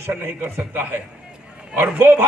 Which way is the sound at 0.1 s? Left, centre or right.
Right.